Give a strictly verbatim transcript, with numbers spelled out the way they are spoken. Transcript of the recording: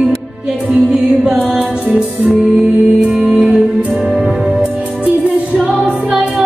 Якія бачыш сны. Ці знайшоў сваё.